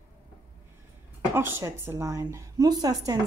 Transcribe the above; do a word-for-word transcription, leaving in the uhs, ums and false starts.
Ach, Schätzelein, muss das denn